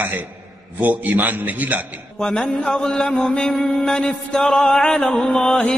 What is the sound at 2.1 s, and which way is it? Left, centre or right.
Mantra, centre.